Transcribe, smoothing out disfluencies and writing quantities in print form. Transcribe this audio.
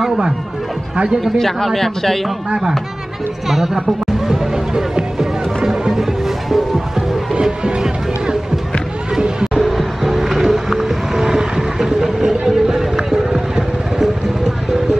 បាទហើយយើងក៏មាន ចាស់ហើយមានខ្ចី ដែរបាទបាទសម្រាប់ពុក។